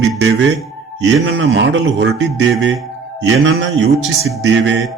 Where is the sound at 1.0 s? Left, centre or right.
Right.